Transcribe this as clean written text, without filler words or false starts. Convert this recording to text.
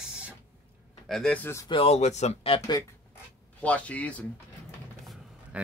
And this is filled with some epic plushies and